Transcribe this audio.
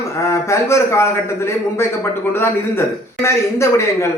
பல்வேறு காலகட்டத்திலே முன்வைக்கப்பட்டுக் கொண்டுதான் இருந்தது. அதே மாதிரி இந்த விடயங்கள்.